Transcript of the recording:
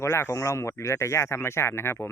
โคล่าของเราหมดเหลือแต่หญ้าธรรมชาตินะครับผม